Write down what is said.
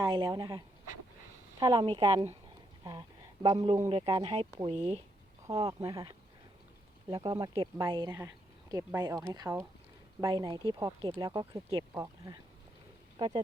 ายแล้วนะคะ ถ้าเรามีการ บำรุงโดยการให้ปุ๋ยคอกนะคะ แล้วก็มาเก็บใบนะคะ เก็บใบออกให้เขา ใบไหนที่พอเก็บแล้วก็คือเก็บออกนะคะ ก็จะ